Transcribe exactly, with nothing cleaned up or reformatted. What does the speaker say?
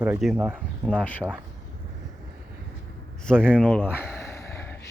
Україна наша загинула.